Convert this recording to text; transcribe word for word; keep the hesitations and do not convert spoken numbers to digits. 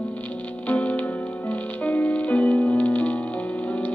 (no speech)